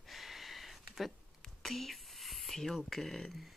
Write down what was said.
But they feel good.